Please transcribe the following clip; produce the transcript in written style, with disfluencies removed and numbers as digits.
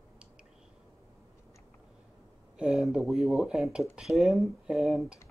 And we will enter 10 and